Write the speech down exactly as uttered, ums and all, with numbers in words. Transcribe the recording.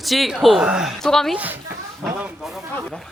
지호 소감이?